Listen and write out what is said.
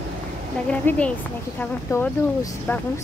Da gravidez, né? Que estavam todos bagunçados.